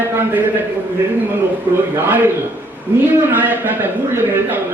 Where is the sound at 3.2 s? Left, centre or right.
Right.